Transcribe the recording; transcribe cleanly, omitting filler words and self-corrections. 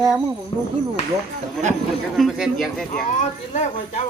มึงผมดูคือลูกลก เส้นเตียงเส้นเตียง อ๋อติดแล้วข่อยจับ